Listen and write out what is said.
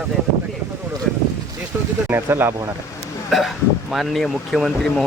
याचा लाभ होणार आहे. माननीय मुख्यमंत्री.